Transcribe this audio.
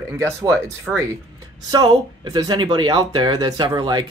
And guess what? It's free. So, if there's anybody out there that's ever like,